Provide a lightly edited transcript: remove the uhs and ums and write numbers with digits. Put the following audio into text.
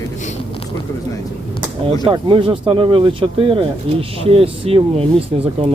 Сколько вы знаете? Так, ми вже встановили 4 і ще 7 місць незаконного.